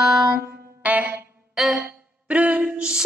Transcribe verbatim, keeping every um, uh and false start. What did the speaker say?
R, E, bruxa.